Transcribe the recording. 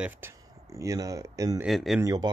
Left, you know, in your box.